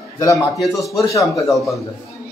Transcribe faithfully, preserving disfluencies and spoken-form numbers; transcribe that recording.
जाल्यार मातयेचो स्पर्श आमकां जावपाक जाय.